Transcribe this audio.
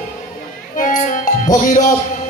Bhagirath.